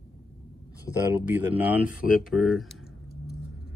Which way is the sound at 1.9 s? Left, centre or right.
Left.